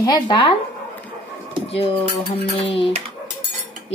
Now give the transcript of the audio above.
है दाल जो हमने।